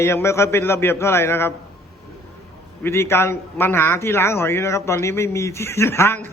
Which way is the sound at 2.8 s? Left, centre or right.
Centre.